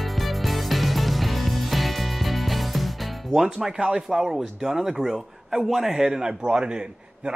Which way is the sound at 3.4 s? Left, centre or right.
Centre.